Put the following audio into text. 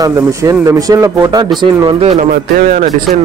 அந்த மிஷின். இந்த மிஷினில் போட்டால் டிசைன் வந்து நம்ம தேவையான டிசைன்.